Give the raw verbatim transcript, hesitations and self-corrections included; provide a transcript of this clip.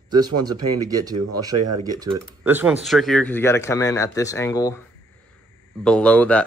This one's a pain to get to. I'll show you how to get to it. This one's trickier because you gotta come in at this angle below that.